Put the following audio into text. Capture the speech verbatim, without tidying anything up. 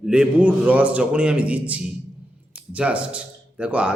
লেবুর রস যখনই আমি দিচ্ছি, জাস্ট দেখো।